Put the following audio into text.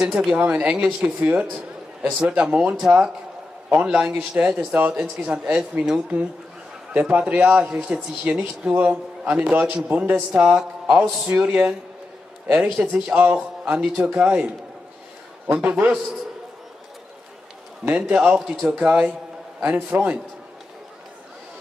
Interview haben wir in Englisch geführt. Es wird am Montag online gestellt. Es dauert insgesamt 11 Minuten. Der Patriarch richtet sich hier nicht nur an den Deutschen Bundestag aus Syrien, er richtet sich auch an die Türkei. Und bewusst nennt er auch die Türkei einen Freund.